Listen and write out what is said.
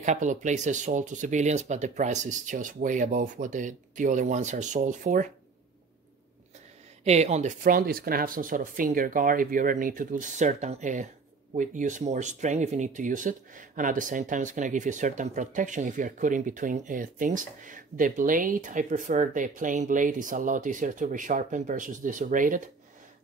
A couple of places sold to civilians, but the price is just way above what the other ones are sold for. On the front, it's going to have some sort of finger guard if you ever need to do certain, use more strength if you need to use it. And at the same time, it's going to give you certain protection if you're cutting between things. The blade, I prefer the plain blade. It's a lot easier to resharpen versus the serrated.